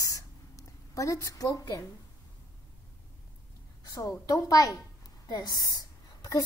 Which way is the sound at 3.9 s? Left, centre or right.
Left.